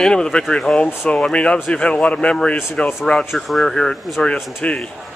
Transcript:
Ended with a victory at home. So, I mean, obviously you've had a lot of memories, throughout your career here at Missouri S&T.